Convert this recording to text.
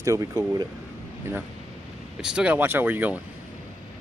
Still be cool with it, you know? But you still gotta watch out where you're going.